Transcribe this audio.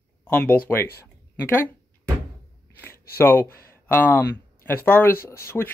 on both ways. Okay? So, as far as switch